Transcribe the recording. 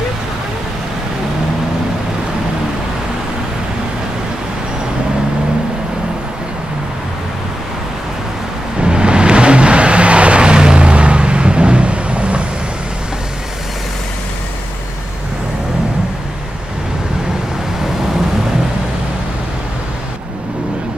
(no speech)